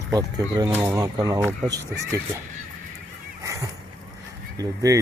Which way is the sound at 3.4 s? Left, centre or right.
Centre.